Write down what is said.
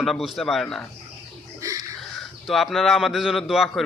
বুঝতে পারে না। তো আপনারা আমাদের জন্য দোয়া করবেন।